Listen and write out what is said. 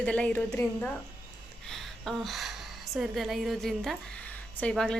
ಇದೆಲ್ಲ ಇರೋದ್ರಿಂದ, ಸೊ ಇವಾಗಲೇ.